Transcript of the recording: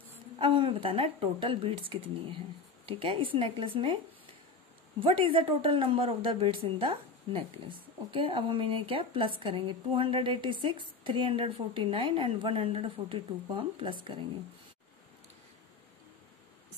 अब हमें बताना है टोटल बीड्स कितनी है, ठीक है। इस नेकलेस में what is the total number of the beads in the necklace. Okay, अब हम इन्हें क्या प्लस करेंगे, 286, 349 एंड 142 को हम प्लस करेंगे।